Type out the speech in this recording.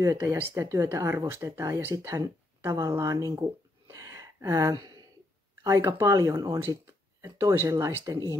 Työtä ja sitä työtä arvostetaan ja sitten hän tavallaan niin kuin aika paljon on sit toisenlaisten.